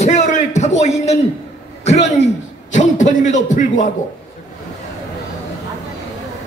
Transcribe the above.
체어를 타고 있는 그런 형편임에도 불구하고.